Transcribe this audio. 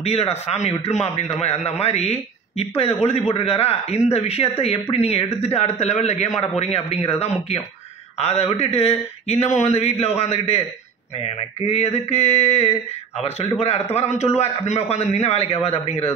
முடியலடா சாமி விட்டுருமா அப்படின்ற மாதிரி. அந்த மாதிரி இப்போ இதை கொளுத்தி போட்டிருக்காரா, இந்த விஷயத்தை எப்படி நீங்கள் எடுத்துகிட்டு அடுத்த லெவலில் கேம் ஆட போகிறீங்க அப்படிங்கிறது தான் முக்கியம். அதை விட்டுட்டு இன்னமும் வந்து வீட்டில் உட்காந்துக்கிட்டு எனக்கு எதுக்கு அவர் சொல்லிட்டு போகிற அடுத்த வாரம் அவன் சொல்லுவார் அப்படின்னு உட்காந்துருந்தீங்கன்னா வேலைக்கு ஆகாது அப்படிங்கிறது.